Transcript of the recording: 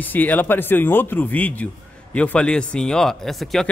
Ela apareceu em outro vídeo e eu falei assim, ó, essa aqui, ó.